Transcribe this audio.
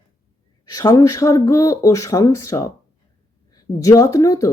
সংসর্গ ও সংস্রব যত্নত।